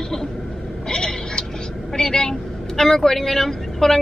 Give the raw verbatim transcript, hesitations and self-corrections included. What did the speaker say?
What are you doing? I'm recording right now. Hold on.